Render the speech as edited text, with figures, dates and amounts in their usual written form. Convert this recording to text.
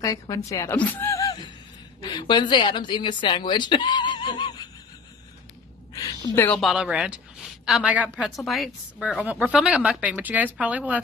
Like Wednesday Addams. Wednesday Addams eating a sandwich. Big old bottle of ranch. I got pretzel bites. We're filming a mukbang, but you guys probably will have